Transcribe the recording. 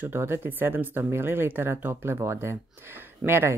Ću dodati 700 ml tople vode. Mera je